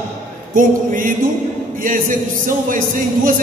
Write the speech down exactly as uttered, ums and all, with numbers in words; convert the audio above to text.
Concluído e a execução vai ser em duas